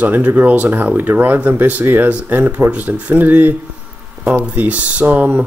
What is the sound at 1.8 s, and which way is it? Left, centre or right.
Speech, right.